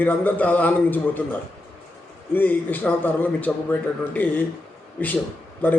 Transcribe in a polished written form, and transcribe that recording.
మీరందరూ చాలా ఆనందించబోతున్నారు. ఇది కృష్ణావతారంలో మీకు చెప్పబోయేటటువంటి విషయం.